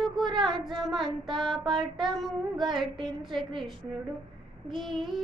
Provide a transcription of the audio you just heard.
రాజ్యమంతా పట్టము గట్టించే కృష్ణుడు.